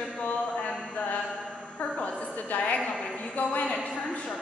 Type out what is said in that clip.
Triple and the purple, it's just a diagonal, but if you go in and turn